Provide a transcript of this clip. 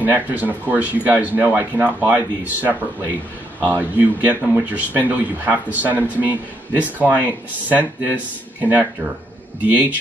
Connectors, and of course you guys know I cannot buy these separately. You get them with your spindle, you have to send them to me. This client sent this connector, DHL.